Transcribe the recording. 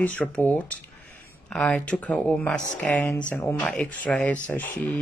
Report. I took her all my scans and all my x-rays, so she